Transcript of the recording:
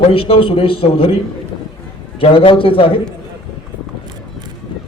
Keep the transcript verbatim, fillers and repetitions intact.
वैष्णव सुरेश चौधरी जळगावचेच आहेत.